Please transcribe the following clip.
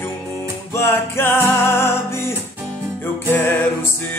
Que o mundo acabe, eu quero ser.